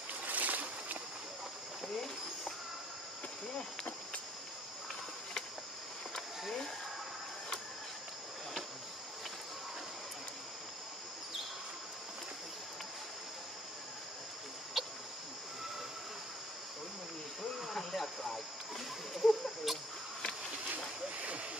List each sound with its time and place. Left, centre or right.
0.3 s boat: right
14.8 s cricket: centre
17.6 s a sound: centre